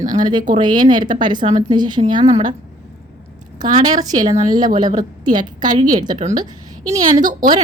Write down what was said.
അങ്ങനത്തെ കുറേ നേരത്തെ പരിശ്രമത്തിന് ശേഷം ഞാൻ നമ്മുടെ കാടയിറച്ചിയെല്ലാം നല്ലപോലെ വൃത്തിയാക്കി കഴുകിയെടുത്തിട്ടുണ്ട്. ഇനി ഞാനിത്.